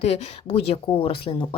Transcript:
Будь-яку рослину.